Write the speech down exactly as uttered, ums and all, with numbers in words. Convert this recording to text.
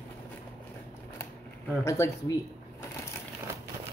Uh. It's like sweet.